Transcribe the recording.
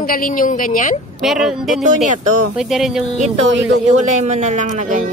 Tanggalin yung ganyan? Meron din hindi. Buto niya to. Pwede rin yung Ito, igugulay mo na lang na ganyan.